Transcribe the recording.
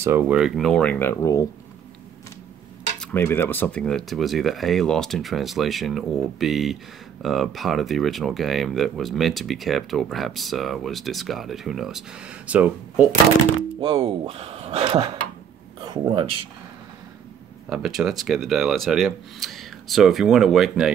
So we're ignoring that rule. Maybe that was something that was either A, lost in translation, or B, part of the original game that was meant to be kept, or perhaps was discarded. Who knows? So, oh, whoa, crunch. I bet you that scared the daylights out of you. So if you weren't awake now,